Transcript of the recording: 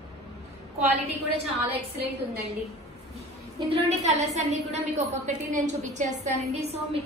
Quality కూడా చాలా excellent ఉందండి. ఇందులో కలర్స్ అన్ని కూడా మీకు ఒక్కొక్కటి నేను చూపించేస్తానండి. సో మీకు.